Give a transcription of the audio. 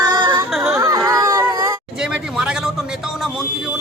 যে মেয়েটি মারা গেল তো নেতাও না, মন্ত্রীও।